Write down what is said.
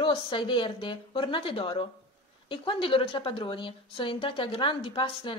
Rossa e verde, ornate d'oro. E quando i loro tre padroni sono entrati a grandi passi.